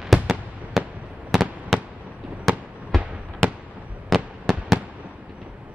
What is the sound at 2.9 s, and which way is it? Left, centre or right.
Fireworks, centre.